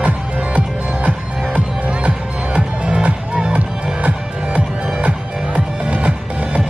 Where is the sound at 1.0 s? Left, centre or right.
Right.